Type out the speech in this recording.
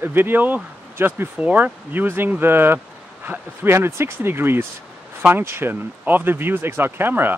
Video just before using the 360 degrees function of the Vuze XR camera.